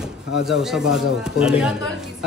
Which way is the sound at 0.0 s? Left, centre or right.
Centre.